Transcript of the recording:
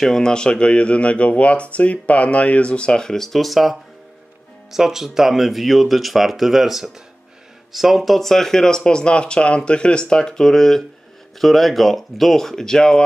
Się naszego jedynego władcy i Pana Jezusa Chrystusa, co czytamy w Judy, 4 werset. Są to cechy rozpoznawcze Antychrysta, którego duch działa.